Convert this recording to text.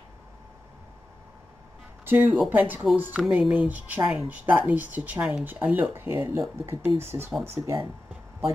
Two of Pentacles to me means change. That needs to change. And look here, look, the caduceus once again. By